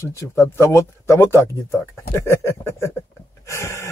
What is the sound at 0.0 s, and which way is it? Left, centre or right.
Speech, left.